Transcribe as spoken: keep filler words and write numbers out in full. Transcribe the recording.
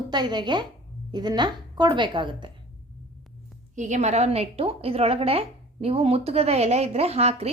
ಮುತ್ತೈದೆಗೆ ಇದನ್ನು ಕೊಡಬೇಕಾಗುತ್ತೆ. ಹೀಗೆ ಮರವನ್ನು ಇಟ್ಟು ಇದರೊಳಗಡೆ ನೀವು ಮುತ್ತುಗದ ಎಲೆ ಇದ್ದರೆ ಹಾಕ್ರಿ.